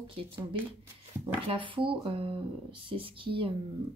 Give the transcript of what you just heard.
Qui est tombée. Donc la faux, c'est ce qui...